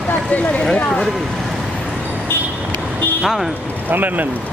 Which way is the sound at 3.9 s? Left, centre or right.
Right.